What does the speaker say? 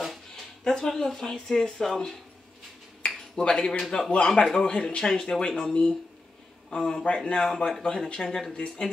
That's what the little flights is. So we're about to get ready to go. Well, I'm about to go ahead and change. They're waiting on me. Right now, I'm about to go ahead and change out of this. And